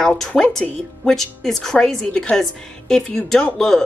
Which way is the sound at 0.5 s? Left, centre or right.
Centre.